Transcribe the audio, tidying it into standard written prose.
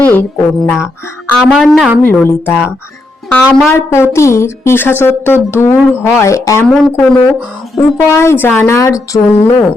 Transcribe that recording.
কন্যা। আমার নাম ললিতা। আমার পতির পিশাচত্ব দূর হয় এমন কোনো উপায় জানার জন্য।